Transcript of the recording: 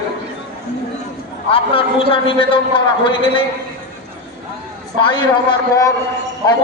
আপনার পূজা নিবেদন করা হয়ে গেলে বাইর হবার পর।